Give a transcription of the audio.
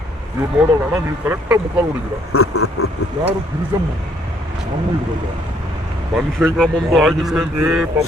ಇವ್ರು ನೋಡೋಣ, ನೀವು ಕರೆಕ್ಟಾಗಿ ಮುಖ ನೋಡಿದಿರ. ಯಾರು ಗಿರಿಜಮ್ಮ ನಮ್ಮ ಇದ್ರಲ್ಲ. ಬನಶಂಕರಮ್ಮಂದು ಆಗಿಲ್ವೇನ್ರಿ? ಪಾಪ.